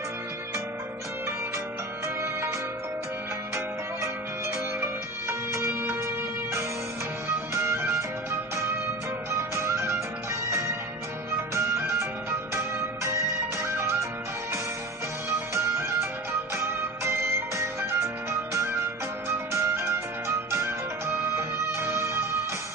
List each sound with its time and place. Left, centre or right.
5.5 s music: right
7.2 s music: right
11.5 s music: right
15.2 s music: right